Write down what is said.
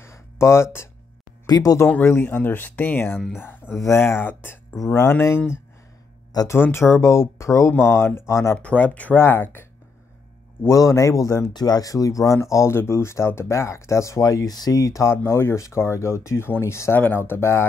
But people don't really understand that running a twin turbo Pro Mod on a prep track will enable them to actually run all the boost out the back. That's why you see Todd Moyer's car go 227 out the back.